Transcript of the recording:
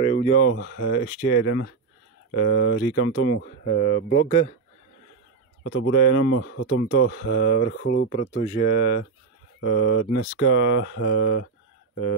Udělal ještě jeden, říkám tomu blog, a to bude jenom o tomto vrcholu, protože dneska.